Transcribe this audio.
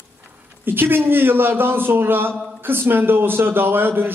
2000'li yıllardan sonra kısmen de olsa davaya dönüş.